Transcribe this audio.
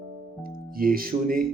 येशूने.